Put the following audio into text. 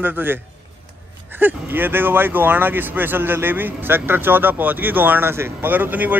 तुझे। ये देखो भाई गोहाना की स्पेशल जलेबी सेक्टर 14 पहुंच गई गोहाना से, मगर उतनी बड़ी।